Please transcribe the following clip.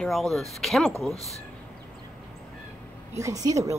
All those chemicals, you can see the real